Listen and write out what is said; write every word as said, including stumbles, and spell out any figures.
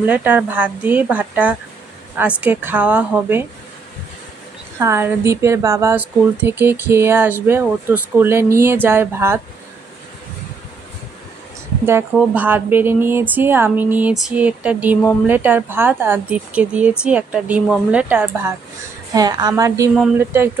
Omelette আর ভাত দিয়ে ভাতটা আজকে খাওয়া হবে। আর দীপের বাবা স্কুল থেকে খেয়ে আসবে, ও তো স্কুলে নিয়ে যায় ভাত। দেখো ভাত বেড়ে নিয়েছি, আমি নিয়েছি একটা ডিম অমলেট আর ভাত, আর দীপকে দিয়েছি একটা ডিম অমলেট আর ভাত। হ্যাঁ, আমার ডিম অমলেটটা একটু।